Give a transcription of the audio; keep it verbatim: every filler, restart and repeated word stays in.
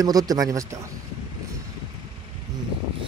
戻ってまいりました。うん。